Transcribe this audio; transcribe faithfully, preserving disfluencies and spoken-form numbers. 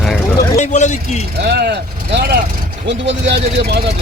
আমি বলে দিচ্ছি। হ্যাঁ, না না, বন্ধু বন্ধু দেওয়া আছে, দিয়ে মাছ আছে।